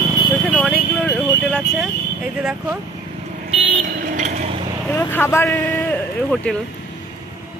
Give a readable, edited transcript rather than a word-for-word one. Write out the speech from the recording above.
এখানে অনেকগুলো হোটেল আছে, এই যে দেখো, এগুলো খাবার হোটেল।